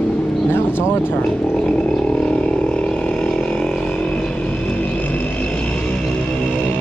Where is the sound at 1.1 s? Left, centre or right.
Left.